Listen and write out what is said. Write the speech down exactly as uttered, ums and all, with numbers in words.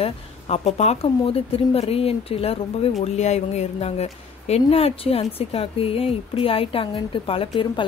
அப்போ பார்க்கும்போது திரும்ப ரீஎன்ட்ரியில் ரொம்பவே ஒல்லியாக இவங்க இருந்தாங்க. என்ன ஆச்சு ஹன்சிகாவுக்கு, ஏன் இப்படி ஆயிட்டாங்கன்ட்டு பல பேரும் பல.